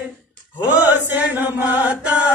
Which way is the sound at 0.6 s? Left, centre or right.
Right.